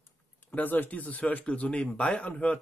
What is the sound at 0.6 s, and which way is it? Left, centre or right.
Speech, left.